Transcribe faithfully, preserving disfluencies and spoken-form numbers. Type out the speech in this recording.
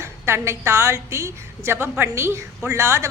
தன்னை தாழ்த்தி ஜெபம் பண்ணி பொல்லாத.